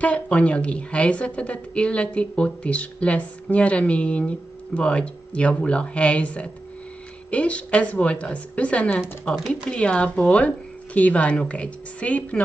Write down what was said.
Te anyagi helyzetedet illeti, ott is lesz nyeremény, vagy javul a helyzet. És ez volt az üzenet a Bibliából. Kívánok egy szép napot!